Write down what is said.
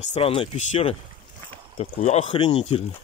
Странной пещеры. Такую охренительную.